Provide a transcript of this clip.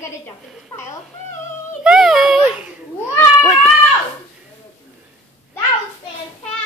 Gonna jump in this pile. Hey! Hey! Wow! That was fantastic.